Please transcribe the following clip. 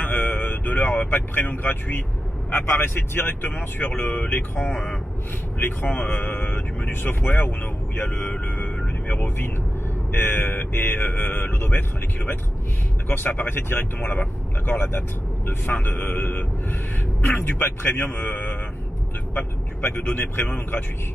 De leur pack premium gratuit apparaissait directement sur l'écran du menu software où il y a le numéro VIN et l'odomètre, les kilomètres. D'accord, ça apparaissait directement là-bas. D'accord, la date de fin du pack premium, du pack de données premium gratuit.